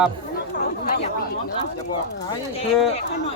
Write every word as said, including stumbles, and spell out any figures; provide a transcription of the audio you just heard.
คือ